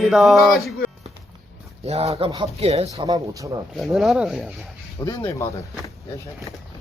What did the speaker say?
건강하시고요. 야, 그럼 합계 45,000원. 야, 넌 알아, 그냥. 어디 있노, 임마들? 예, 새끼.